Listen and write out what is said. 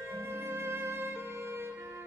(no speech)